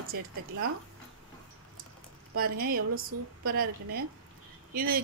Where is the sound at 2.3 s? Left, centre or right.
Right.